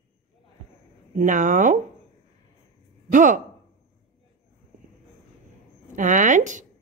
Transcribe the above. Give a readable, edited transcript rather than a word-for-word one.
Now, Bha. And